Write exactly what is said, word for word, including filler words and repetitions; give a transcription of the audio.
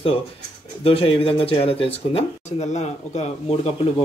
So dosa ఏ విధంగా చేయాలో తెలుసుకుందాం. అందువల్ల ఒక మూడు కప్పులు.